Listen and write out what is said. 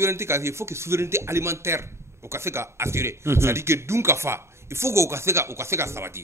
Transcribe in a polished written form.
Souveraineté ka, il faut que souveraineté alimentaire o ka se ka assurer, c'est à dire que dun ka fa, il faut que o ka se ka sabati.